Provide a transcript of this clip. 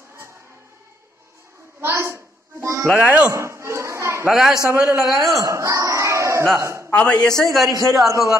लगायो? लगायो, सबैले लगायो? ल, अब यसै गरी फेरि अर्को।